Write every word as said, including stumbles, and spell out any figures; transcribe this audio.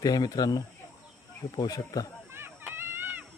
ते आहे मित्रांनो, हे पाहू शकता.